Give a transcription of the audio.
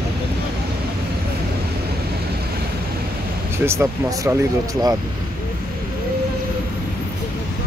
Ich weiß nicht, ob man es dort laden.